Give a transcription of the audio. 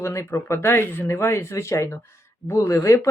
Вони пропадають, згнивають. Звичайно, були випадки.